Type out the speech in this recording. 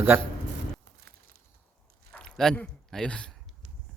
Agat. Lan, ayun.